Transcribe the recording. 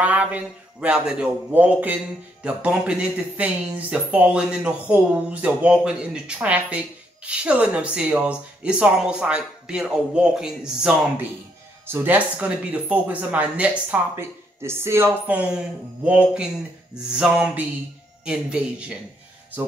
Driving, rather they're walking, they're bumping into things, they're falling into holes, they're walking into traffic, killing themselves. It's almost like being a walking zombie. So that's going to be the focus of my next topic, the cell phone walking zombie invasion. So